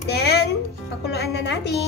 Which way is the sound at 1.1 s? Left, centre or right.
Left.